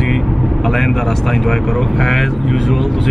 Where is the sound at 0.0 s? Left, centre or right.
Centre.